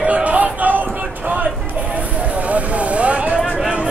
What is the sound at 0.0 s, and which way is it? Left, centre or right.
Basketball bounce, right.